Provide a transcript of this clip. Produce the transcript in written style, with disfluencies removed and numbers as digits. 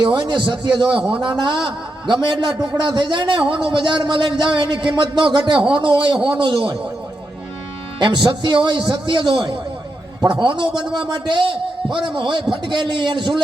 હોય ને સત્ય જ હોય. હોનાના ગમે એટલા ટુકડા થઈ જાય ને, હોનું બજારમાં લઈને જાવ એની કિંમત ન ઘટે. હોનું હોય હોનું જ હોય. એમ સત્ય હોય સત્ય જ હોય. પણ હોનું બનવા માટે ફોરમ હોય ફટકેલી એને.